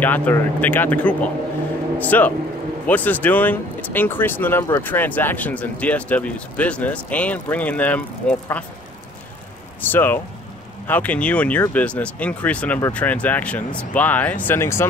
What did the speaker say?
They got the coupon. So, what's this doing? It's increasing the number of transactions in DSW's business and bringing them more profit. So, how can you and your business increase the number of transactions by sending some